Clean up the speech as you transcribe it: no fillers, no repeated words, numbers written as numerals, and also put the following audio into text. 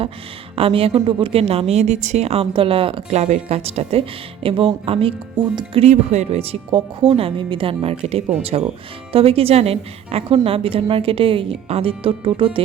আমি এখন টুপুরকে নামিয়ে দিচ্ছি আমতলা ক্লাবের কাছটাতে এবং আমি উদ্গ্রীব হয়ে রয়েছি কখন আমি বিধান মার্কেটে পৌঁছাবো। তবে কি জানেন, এখন না বিধান মার্কেটে ওই আদিত্য টোটোতে।